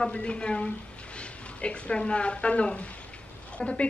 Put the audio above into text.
Pabili ng extra na talong. Katabi.